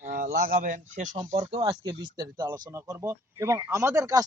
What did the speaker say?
লাগাবেন সে সম্পর্কেও আজকে বিস্তারিত আলোচনা করব। এবং আমাদের কাছ